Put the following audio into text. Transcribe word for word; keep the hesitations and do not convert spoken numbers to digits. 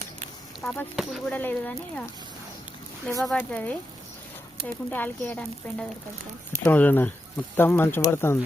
పాపకి స్కూల్ కూడా లేదు కానీ ఇక లేవబడుతుంది, లేకుంటే అలికేయడానికి పెండ దొరకదు ఫ్రెండ్స్. ఎట్లా చూడండి, మొత్తం మంచు పడుతుంది.